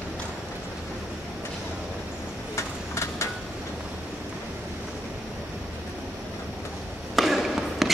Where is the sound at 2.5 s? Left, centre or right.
Left.